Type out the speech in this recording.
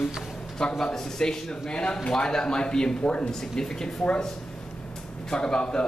Talk about the cessation of manna, why that might be important and significant for us. Talk about the